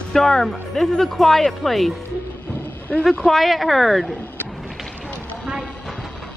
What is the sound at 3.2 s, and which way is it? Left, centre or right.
Speech, centre.